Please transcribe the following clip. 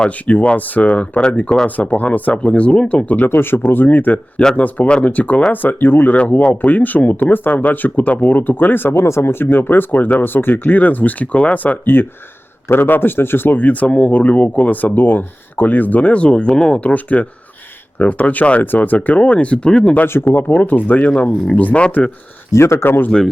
І у вас передні колеса погано сцеплені з ґрунтом, то для того, щоб розуміти, як у нас повернуті колеса і руль реагував по-іншому, то ми ставимо датчик кута повороту коліс або на самохідний оприскувач, де високий кліренс, вузькі колеса і передаточне число від самого рульового колеса до коліс донизу, воно трошки втрачається оця керованість. Відповідно, датчик угла повороту здає нам знати, є така можливість.